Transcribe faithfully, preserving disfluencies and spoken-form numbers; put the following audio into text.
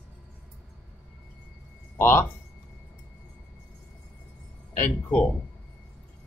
Off and cool.